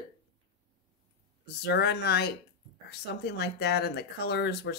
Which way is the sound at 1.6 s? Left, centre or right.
Left.